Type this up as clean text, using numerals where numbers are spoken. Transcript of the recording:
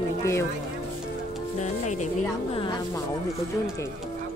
Kiều đến đây để viếng mộ thì cô chú anh chị.